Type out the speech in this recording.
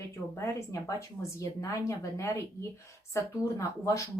3 березня бачимо з'єднання Венери і Сатурна у вашому.